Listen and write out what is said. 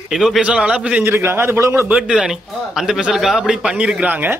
ஏதோ ஸ்பெஷல் அப்படி செஞ்சிருக்காங்க. அது போல உங்களோட பர்த்டே தானே, அந்த ஸ்பெஷலுக்காக அப்படி பண்ணிருக்காங்க.